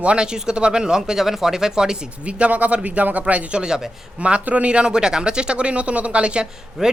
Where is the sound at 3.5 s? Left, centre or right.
Centre.